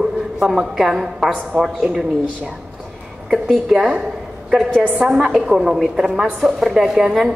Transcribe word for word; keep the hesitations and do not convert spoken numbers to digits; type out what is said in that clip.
Pemegang paspor Indonesia. Ketiga, kerjasama ekonomi termasuk perdagangan.